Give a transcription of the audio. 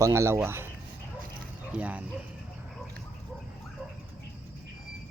Pangalawa. Yan.